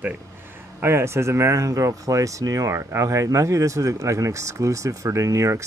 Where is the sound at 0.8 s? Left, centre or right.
Right.